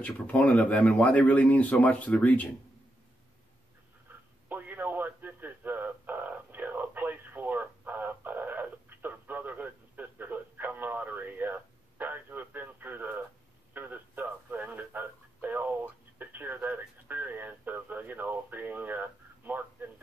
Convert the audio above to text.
A proponent of them and why they really mean so much to the region. Well, you know what? This is a place for sort of brotherhood and sisterhood, camaraderie. Guys who have been through the stuff, and they all share that experience of being marked and